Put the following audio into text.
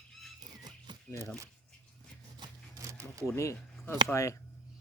นี่ครับ มะกรูดนี่ก็ซอย